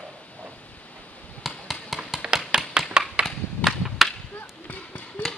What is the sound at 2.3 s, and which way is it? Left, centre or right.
Tap, centre.